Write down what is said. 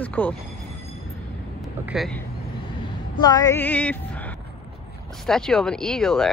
Is cool. Okay. Life. Statue of an eagle there.